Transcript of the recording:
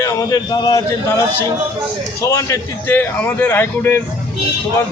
আমাদের দাদা আছেন দারা সিং, সবার নেতৃত্বে আমাদের হাইকোর্টের সবার।